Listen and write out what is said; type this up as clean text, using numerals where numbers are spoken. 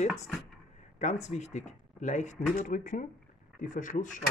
Jetzt, ganz wichtig, leicht niederdrücken, die Verschlussschraube.